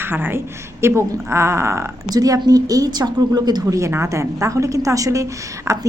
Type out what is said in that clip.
হারায় এবং যদি আপনি এই চক্রগুলোকে ধরিয়ে না দেন তাহলে কিন্তু আসলে আপনি।